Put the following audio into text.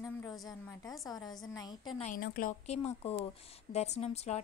రోజు అనమాట. సో ఆ రోజు నైట్ 9 o'clockకి మాకు దర్శనం స్లాట్.